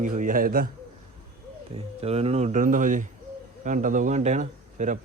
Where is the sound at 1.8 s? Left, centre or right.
Centre.